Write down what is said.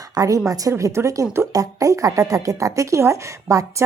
আর এই মাছের ভেতরে কিন্তু একটাই কাঁটা থাকে, তাতে কি হয় বাচ্চা।